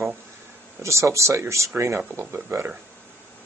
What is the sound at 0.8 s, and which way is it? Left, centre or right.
Speech, right.